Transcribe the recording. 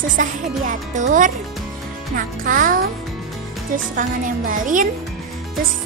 Susah diatur, nakal, terus suka nembalin, terus.